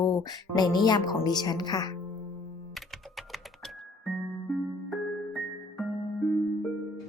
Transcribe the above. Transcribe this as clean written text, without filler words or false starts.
ในนิยามของดิฉันค่ะ